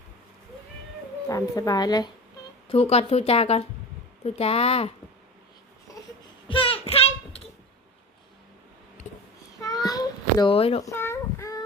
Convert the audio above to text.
ตามสบายเลย ทูก่อนทูจาก่อน ทูจ้า โดยลูก